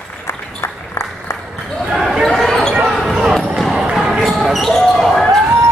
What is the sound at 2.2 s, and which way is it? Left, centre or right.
Basketball bounce, centre.